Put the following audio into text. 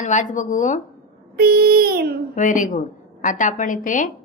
Watch बघू. Pin. Very good. आता आपण इथे.